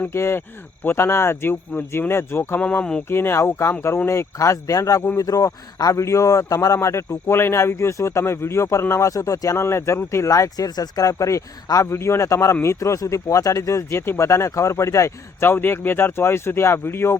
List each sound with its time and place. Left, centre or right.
0.1 s speech: left